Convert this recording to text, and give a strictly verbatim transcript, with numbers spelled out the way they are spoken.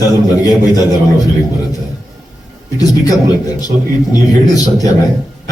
ಆದ್ರೂ ನನಗೆ ಬೈತಾ ಇದ್ದಾರೆ ಅನ್ನೋ ಫೀಲಿಂಗ್ ಬರುತ್ತೆ. It is become like that. So it ನೀವು ಹೇಳಿದ ಸತ್ಯನೇ.